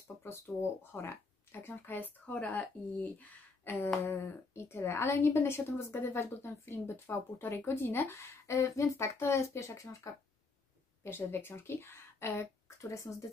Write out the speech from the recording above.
Po prostu chore. Ta książka jest chora i tyle. Ale nie będę się o tym rozgadywać, bo ten film by trwał półtorej godziny. Więc tak, to jest pierwsza książka, pierwsze dwie książki, które są zdecydowanie.